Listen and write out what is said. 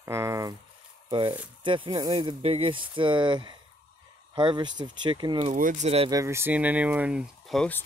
But definitely the biggest harvest of chicken in the woods that I've ever seen anyone post.